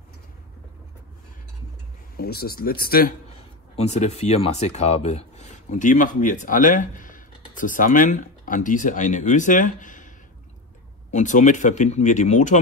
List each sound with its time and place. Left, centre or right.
2.1 s speech: left
3.7 s speech: left